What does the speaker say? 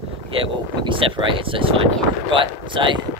Yeah, well, we'll be separated, so it's fine. Yeah. Right, so.